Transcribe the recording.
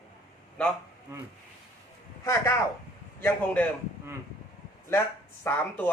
เนาะ อืม 59ยังคงเดิม อืม และ 3 ตัว